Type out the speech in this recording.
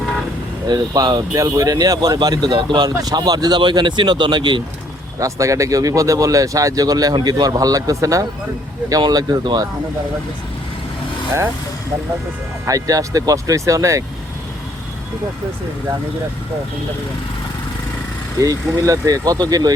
তেল বইরে নিয়ে পরে বাড়িতে যাও। তোমার সাভার যে যাবো এখানে চিনো তো নাকি? রাস্তাঘাটে কেউ বিপদে বললে সাহায্য করলে এখন কি তোমার ভালো লাগতেছে না? কেমন লাগতেছে তোমার? হ্যাঁ, হাইটে আসতে কষ্ট হয়েছে অনেক? এই কুমিল্লা থেকে কত কিলো?